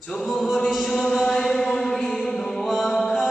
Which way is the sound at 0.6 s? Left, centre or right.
Centre.